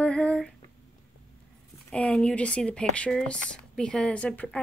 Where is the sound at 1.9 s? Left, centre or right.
Left.